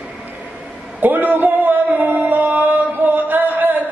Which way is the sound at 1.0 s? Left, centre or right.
Right.